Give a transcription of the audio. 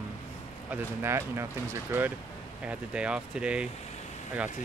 Other than that, you know, things are good. I had the day off today. I got to